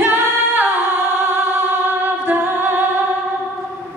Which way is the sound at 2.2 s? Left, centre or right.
Right.